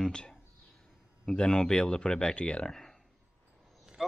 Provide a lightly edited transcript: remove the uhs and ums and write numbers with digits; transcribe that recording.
Then we'll be able to put it back together.